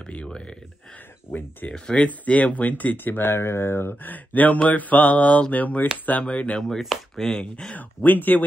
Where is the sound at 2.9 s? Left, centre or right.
Left.